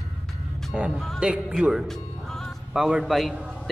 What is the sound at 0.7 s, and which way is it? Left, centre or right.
Speech, centre.